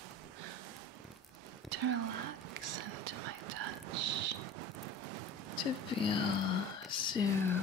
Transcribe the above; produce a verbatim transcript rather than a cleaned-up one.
To relax into my touch, to feel soothed.